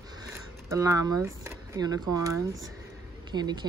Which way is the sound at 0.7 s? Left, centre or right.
Centre.